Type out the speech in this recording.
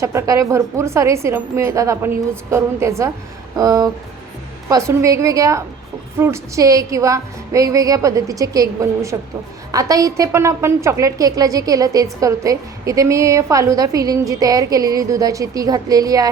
अशा प्रकारे भरपूर सारे सिरप मिळतात, आपण यूज करून त्याचा पासून वेगवेगळ्या फ्रूट्सचे किंवा वेगवेगळ्या पद्धतीचे केक बनवू शकतो. आता इथे पण आपण चॉकलेट केकला जे केलं तेच करतो आहे. इथे मी फालुदा फिलिंग जी तयार केलेली दुधाची ती घातलेली आहे.